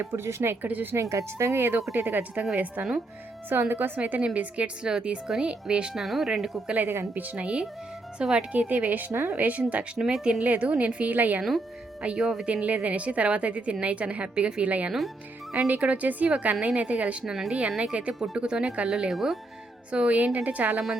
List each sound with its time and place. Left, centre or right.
0.0 s speech: right
0.6 s a woman's voice: right
1.1 s a woman's voice: right
3.5 s a woman's voice: right; by 5.9 s centre
5.9 s speech: centre
6.7 s a woman's voice: right
10.0 s speech: centre
10.4 s a woman's voice: right
12.0 s a woman's voice: centre
19.9 s a woman's voice: centre
20.7 s speech: centre